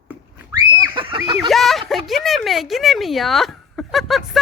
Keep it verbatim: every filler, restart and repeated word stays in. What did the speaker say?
Ya yine mi? Yine mi ya?